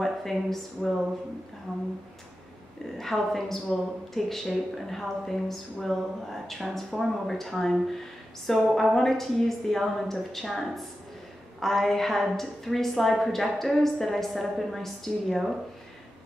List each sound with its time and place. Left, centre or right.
0.0 s a woman's voice: centre
3.0 s a woman's voice: centre